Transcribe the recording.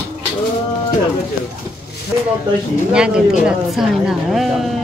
Nhà cái là sao nào.